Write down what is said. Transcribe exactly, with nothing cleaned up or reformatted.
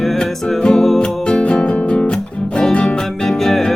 G S O. Oldum ben bir G.